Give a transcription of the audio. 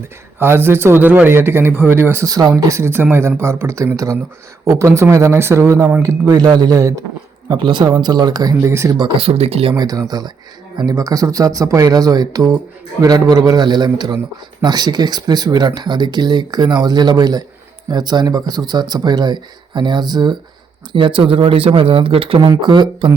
आज चौधरवाडी या ठिकाणी भव्य दिवस श्रावण केसरीचं मैदान पार पडतंय मित्रांनो. ओपनचं मैदान आहे, सर्व नामांकित बैल आलेले आहेत. आपला सर्वांचा लाडका हिंदकेसरी बकासूर देखील या मैदानात आला आहे आणि बकासूरचा आजचा पहिरा जो आहे तो विराट बरोबर झालेला आहे मित्रांनो. नाशिक एक्सप्रेस विराट हा देखील एक नावाजलेला बैल आहे, याचा आणि बकासूरचा आजचा पहिरा आहे. आणि आज या चौधरवाडीच्या मैदानात गट क्रमांक 15.